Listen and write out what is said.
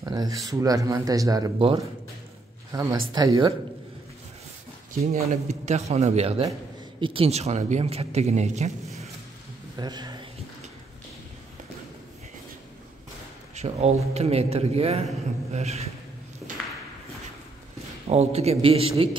Mana suvlar montajlari bor. Hammasi tayyor. Keyin yana bitta xona bu yoqda. Ikkinchi xona bu ham kattagina ekan. Bir, shu 6 metrga 1, 6 ga 5lik.